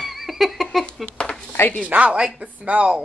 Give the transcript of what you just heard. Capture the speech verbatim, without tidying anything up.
I do not like the smell.